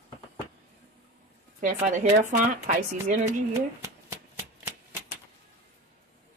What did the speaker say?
Clarify the Hierophant, Pisces energy here.